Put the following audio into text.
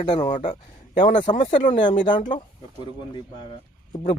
అనమాట. ఏమైనా సమస్యలు ఉన్నాయా మీ దాంట్లో? పురుగు ఉంది బాగా. ఇప్పుడు.